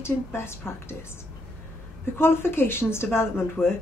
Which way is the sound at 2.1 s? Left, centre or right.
Left.